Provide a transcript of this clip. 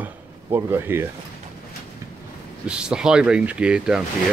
What have we got here? This is the high range gear down here.